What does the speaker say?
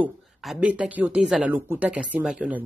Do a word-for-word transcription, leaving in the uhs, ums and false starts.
Abetaki yo te, ezala lokutaki asimbaki yo na.